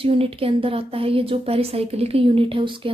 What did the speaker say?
unit के अंदर आता है, ये जो पेरिसाइक्लिक यूनिट है उसके